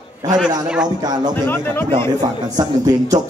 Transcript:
ให้เวลานักร้องพิการร้องเพลงให้กับพวกเราได้ฟังกันสักหนึ่งเพลงจบ